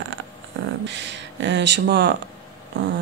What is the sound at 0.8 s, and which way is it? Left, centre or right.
A woman's voice, right.